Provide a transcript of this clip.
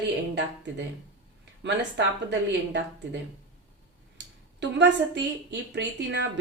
End ಆಗ್ತಿದೆ, ಮನಸ್ತಾಪದಲ್ಲಿ end ಆಗ್ತಿದೆ. ತುಂಬ ಸತಿ ಈ ಪ್ರೀತಿನ.